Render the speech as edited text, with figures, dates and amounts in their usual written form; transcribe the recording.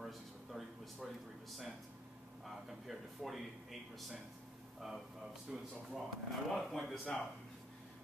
Universities was 33% compared to 48% of students overall. And I want to point this out.